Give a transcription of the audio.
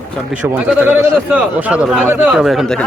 2650 টাকা দর্শক। অসাধারণ মাছ বিক্রি হবে এখন দেখেন।